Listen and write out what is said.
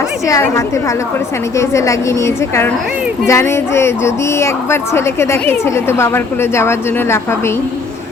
আসছে আর হাতে ভালো করে স্যানিটাইজার লাগিয়ে নিয়েছে, কারণ জানে যে যদি একবার ছেলেকে দেখে ছেলে তো বাবার কোলে যাওয়ার জন্য লাফাবেই।